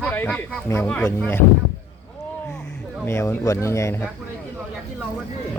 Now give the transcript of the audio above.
ครับแมวอ้วนๆใหญ่ๆแมวอ้วนๆใหญ่ๆนะครับ